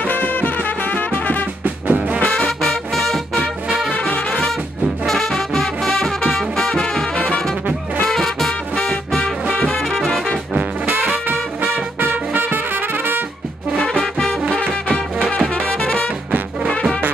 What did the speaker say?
(no speech)